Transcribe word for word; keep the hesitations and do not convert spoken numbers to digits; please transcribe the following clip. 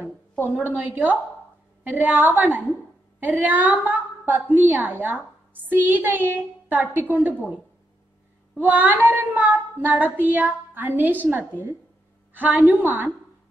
അപ്പൊ ഒന്നുകൂടെ നോക്കിക്കോ. രാവണൻ രാമ പത്നിയായ സീതയെ തട്ടിക്കൊണ്ടുപോയി. വാനരന്മാർ നടത്തിയ അന്വേഷണത്തിൽ ഹനുമാൻ